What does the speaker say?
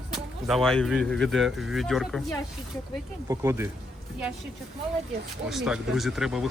Давай відьорко. Ящичок викинь. Поклади. Ящичок, молодець. Ось так, друзі, треба.